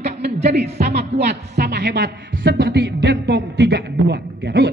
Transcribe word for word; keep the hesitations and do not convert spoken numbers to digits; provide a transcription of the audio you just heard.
Menjadi sama kuat, sama hebat seperti Denpom tiga dua Garut.